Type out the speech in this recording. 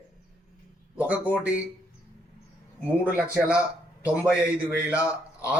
1,03,95,000.